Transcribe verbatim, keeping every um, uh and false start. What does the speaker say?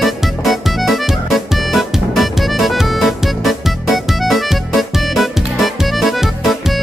(no speech)